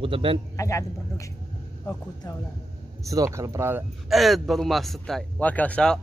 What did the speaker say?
Ugu dambeyn. Cagacadde Production waa kuu taawlaa. Sidoo kale, brother, aad baad u mahadsan tahay. Waa kaasaa.